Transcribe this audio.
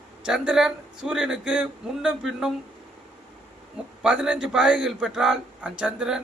சந்திரன் சூரியனுக்கு முன்னும் பின்னும் 15 பாகைகள் பெற்றால் அச்சந்திரன்.